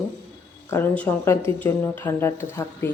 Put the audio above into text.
কারণ সংক্রান্তির জন্য ঠান্ডা তো থাকবেই।